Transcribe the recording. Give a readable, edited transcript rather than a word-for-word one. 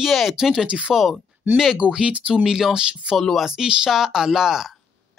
Year 2024, May go hit 2 million followers. Inshallah.